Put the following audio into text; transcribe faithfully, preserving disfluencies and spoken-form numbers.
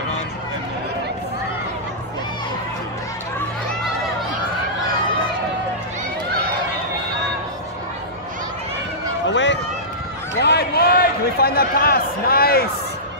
Away. Wide, wide. Can we find that pass? Nice.